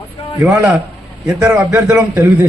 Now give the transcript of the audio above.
ఇవాళ ఇద్దరు అభ్యర్థులం తెలుగుదేశం.